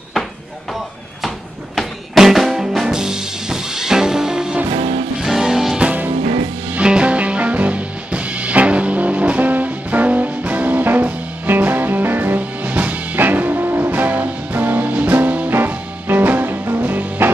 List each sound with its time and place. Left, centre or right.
1.8 s music: centre
6.8 s music: right
15.5 s music: right